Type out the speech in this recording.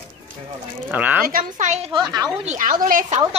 藍藍。你咁細，好咬好易咬到你手。